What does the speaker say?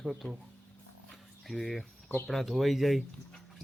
તો કે કપડાં ધોવાઈ જાય.